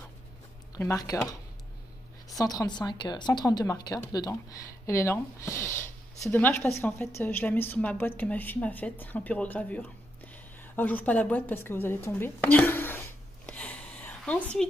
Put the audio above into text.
Les marqueurs. 135, 132 marqueurs dedans. Elle est énorme. C'est dommage parce qu'en fait, je la mets sur ma boîte que ma fille m'a faite en pyrogravure. Alors, j'ouvre pas la boîte parce que vous allez tomber. Ensuite,